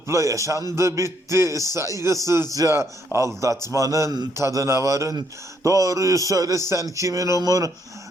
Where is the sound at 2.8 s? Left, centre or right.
Right.